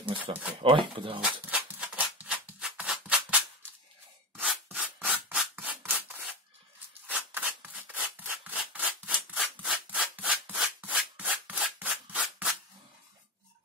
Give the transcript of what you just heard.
Мы с тряпкой. Ой, pa daudz.